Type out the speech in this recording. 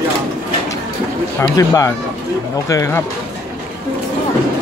30 บาท โอเคครับ